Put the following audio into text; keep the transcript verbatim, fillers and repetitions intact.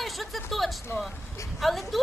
Що це точно. Але